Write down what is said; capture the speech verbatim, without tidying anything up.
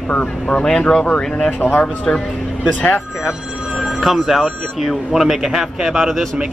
Or, or a Land Rover or International Harvester. This half cab comes out if you want to make a half cab out of this and make